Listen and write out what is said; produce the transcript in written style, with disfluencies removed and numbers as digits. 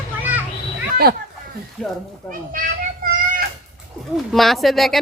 মাছে দেখেন।